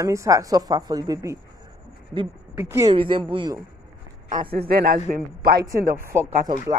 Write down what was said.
Suffer for the baby. The pikin resemble you. And since then has been biting the fuck out of black.